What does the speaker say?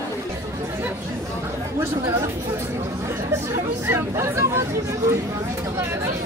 Moi j'en ai rien à foutre. Je suis un.